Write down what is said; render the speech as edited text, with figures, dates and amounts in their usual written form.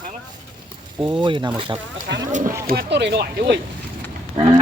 โอ้ยน้ำมาจับ ตัวหน่อยๆด้วย